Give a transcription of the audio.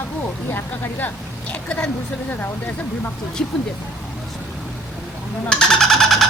하고 이 아까가리가 깨끗한 물속에서 나온다 해서 물망치 깊은 데서. 물망치.